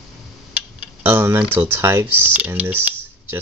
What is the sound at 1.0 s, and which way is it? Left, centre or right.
Speech, right.